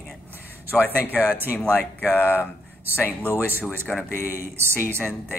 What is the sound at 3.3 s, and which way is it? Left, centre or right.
Speech, right.